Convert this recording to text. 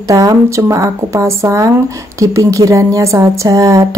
Hitam, cuma aku pasang di pinggirannya saja.